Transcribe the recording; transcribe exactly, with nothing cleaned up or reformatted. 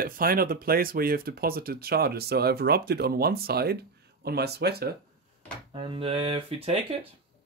Find out the place where you have deposited charges. So I've rubbed it on one side on my sweater, and uh, if we take it,